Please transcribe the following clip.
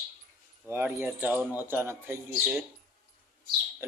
વાડીએ જવાનું અચાનક થઈ ગયું છે.